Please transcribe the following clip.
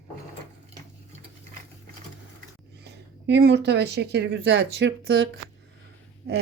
Yumurta ve şekeri güzel çırptık.